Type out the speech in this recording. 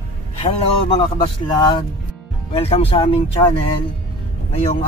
Hello mga kabaslag! Welcome sa aming channel. Ngayong